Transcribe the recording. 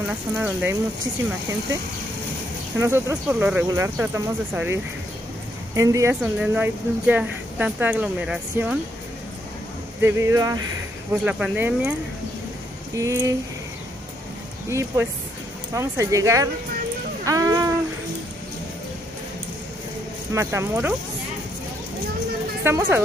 Una zona donde hay muchísima gente. Nosotros por lo regular tratamos de salir en días donde no hay ya tanta aglomeración debido a pues la pandemia y pues vamos a llegar a Matamoros. Estamos a